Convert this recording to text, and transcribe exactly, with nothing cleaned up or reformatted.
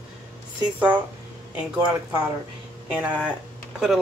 Sea salt and garlic powder, and I put a